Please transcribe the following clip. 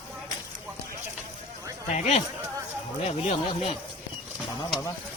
แตกเนี่ยเอาแล้วไปเรื่องแล้วเนี่ย ถอยมาถอยมา